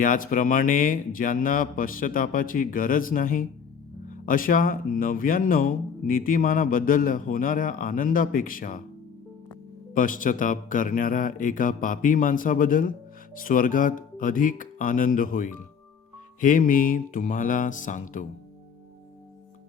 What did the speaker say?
याचप्रमाणे ज्यांना पश्चातापाची गरज नाही अशा 99 नीतिमानाबद्दल होणाऱ्या आनंदापेक्षा पश्चाताप करणाऱ्या एका पापी माणसाबद्दल स्वर्गात अधिक आनंद होईल, हे मी तुम्हाला सांगतो.